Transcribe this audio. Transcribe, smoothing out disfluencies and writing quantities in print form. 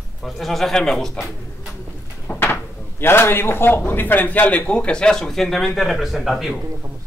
Pues esos ejes me gustan. Y ahora me dibujo un diferencial de Q que sea suficientemente representativo.